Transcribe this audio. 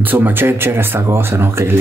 Insomma, c'era sta cosa, no? Che